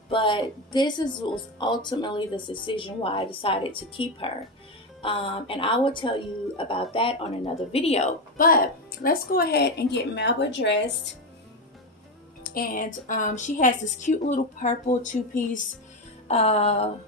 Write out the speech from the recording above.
But this was ultimately the decision why I decided to keep her. And I will tell you about that on another video. But let's go ahead and get Melba dressed. And she has this cute little purple two-piece.